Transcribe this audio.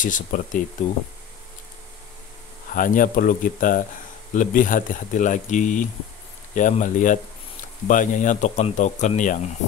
Seperti itu. Hanya perlu kita lebih hati-hati lagi ya melihat banyaknya token-token yang